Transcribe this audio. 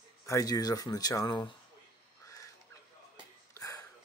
Hide user from the channel.